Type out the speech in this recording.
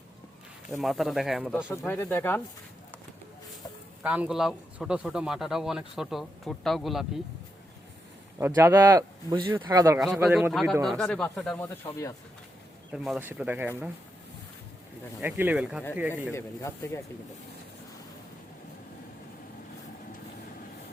এর মাথাটা দেখাই আমরা দর্শক ভাইরে দেখান, কানগুলাও ছোট ছোট, মাথাটাও অনেক ছোট, ঠোঁটটাও গোলাপি। যা যা বৈশিষ্ট্য থাকা দরকার আশা করি এর মধ্যে বিদ্যমান আছে। এই বাচ্চাটার মধ্যে সবই আছে। এর মাথার শেপটা দেখাই আমরা। একই লেভেল, ঘাত থেকে একই লেভেল, ঘাত থেকে একই লেভেল।